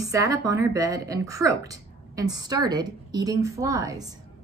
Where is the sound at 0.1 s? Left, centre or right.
Centre.